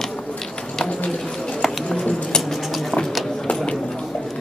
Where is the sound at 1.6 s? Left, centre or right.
Centre.